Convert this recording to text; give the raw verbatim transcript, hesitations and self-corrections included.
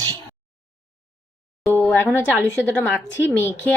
তো এখন হচ্ছে আলু সেদ্ধটা মাখছি, মেখে।